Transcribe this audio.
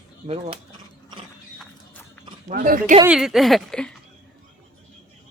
કેવી રીતે?